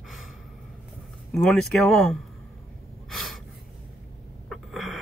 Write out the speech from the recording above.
We want to get along.